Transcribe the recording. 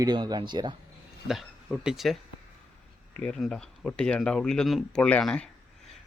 Video കാണിച്ചു തരാം. ഇതാ ഒട്ടിച്ച് ക്ലിയർ ഉണ്ടോ? ഒട്ടിച്ചുണ്ടോ? ഉള്ളിലൊന്നും പൊള്ളയാണേ.